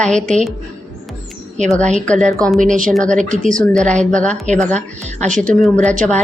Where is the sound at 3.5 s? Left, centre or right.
Right.